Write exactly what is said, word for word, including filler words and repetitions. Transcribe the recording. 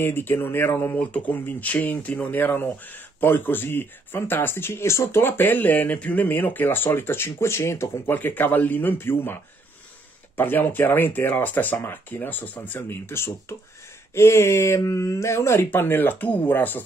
Che non erano molto convincenti, non erano poi così fantastici, e sotto la pelle è né più né meno che la solita cinquecento con qualche cavallino in più, ma parliamo chiaramente, era la stessa macchina sostanzialmente sotto, e mm, è una ripannellatura.